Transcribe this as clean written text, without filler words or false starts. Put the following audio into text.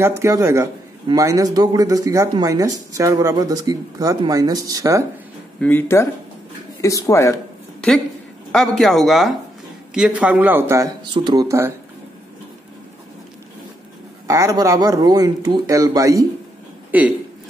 घात क्या हो जाएगा, -2 गुणे 10 की घात -4 बराबर 10 की घात -6 मीटर स्क्वायर। ठीक, अब क्या होगा कि एक फार्मूला होता है, सूत्र होता है, R बराबर rho into L by A।